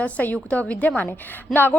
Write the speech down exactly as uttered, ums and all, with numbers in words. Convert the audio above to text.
संयुक्त विद्यमाने नागोठणे.